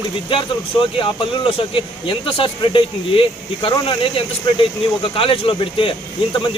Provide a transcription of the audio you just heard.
విద్యార్థులకు సోకి ఆ పల్లెల్లో సోకి ఎంత సార్ స్ప్రెడ్ అవుతుంది? ఈ కరోనా అనేది ఎంత స్ప్రెడ్ అవుతుంది? ఒక కాలేజీలో పెడితే ఇంతమంది.